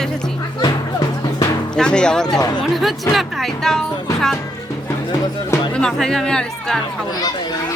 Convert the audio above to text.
এসেছি। এসেই আবার খাওয়া। মনে হচ্ছে না খাই, তাও প্রসাদ ওই মাথায় আমি আর খাবো না।